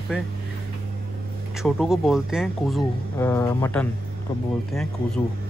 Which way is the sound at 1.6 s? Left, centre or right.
Centre.